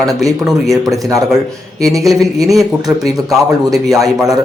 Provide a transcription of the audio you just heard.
விழிப்புணர்வு ஏற்படுத்தினார்கள். இந்நிகழ்வில் இணைய குற்றப்பிரிவு காவல் உதவி ஆய்வாளர்.